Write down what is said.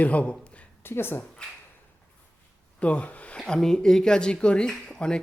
হব, ঠিক আছে? তো আমি এই কাজই করি অনেক।